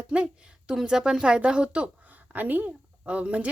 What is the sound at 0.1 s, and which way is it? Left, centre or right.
A woman's voice, right.